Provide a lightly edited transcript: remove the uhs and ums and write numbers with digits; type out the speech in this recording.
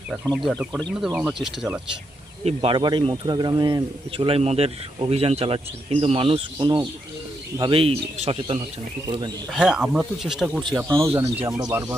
এখন অবধি আটক করার জন্য, এবং আমরা চেষ্টা চালাচ্ছি। এই বারবার এই মথুরা গ্রামে চোলাই মদের অভিযান চালাচ্ছেন, কিন্তু মানুষ কোনোভাবেই সচেতন হচ্ছে না, কি করবেন? হ্যাঁ, আমরা তো চেষ্টা করছি, আপনারাও জানেন যে আমরা বারবার।